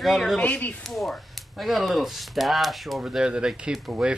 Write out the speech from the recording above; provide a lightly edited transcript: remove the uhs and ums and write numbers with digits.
Maybe four. I got a little stash over there that I keep away.